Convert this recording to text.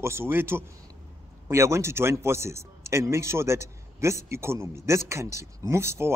Or Soweto, we are going to join forces and make sure that this economy, this country moves forward.